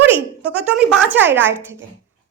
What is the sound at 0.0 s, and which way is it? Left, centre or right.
A woman's voice, centre.